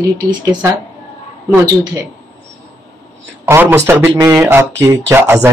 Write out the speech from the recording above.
के साथ मौजूद है। और मुस्तकबिल में आपके क्या अज़ाइम?